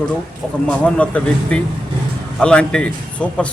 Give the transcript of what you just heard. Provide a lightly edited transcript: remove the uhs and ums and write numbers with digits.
ఒక మహోన్నత వ్యక్తి. అలాంటి సూపర్.